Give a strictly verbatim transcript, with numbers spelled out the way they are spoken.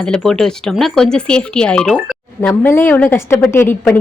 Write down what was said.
அதில் போட்டு வச்சிட்டோம்னா கொஞ்சம் சேஃப்டி ஆயிரும். நம்மளே எவ்வளோ கஷ்டப்பட்டு எடிட் பண்ணி.